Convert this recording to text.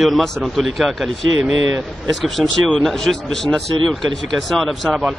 لمصر en tous les cas qualifiés، mais est-ce que باش نمشيو juste باش ناسيريو ال qualification ولا باش نلعبوا على؟